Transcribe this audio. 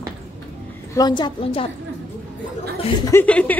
Loncat, loncat.